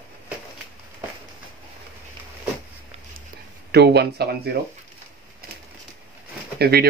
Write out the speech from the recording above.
2170. இது வீடியோ.